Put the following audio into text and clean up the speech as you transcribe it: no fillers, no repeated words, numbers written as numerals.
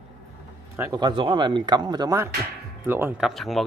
Đấy, còn quạt gió mà mình cắm vào cho mát này. Lỗ mình cắm thẳng vào.